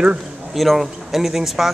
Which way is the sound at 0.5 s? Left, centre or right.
Centre.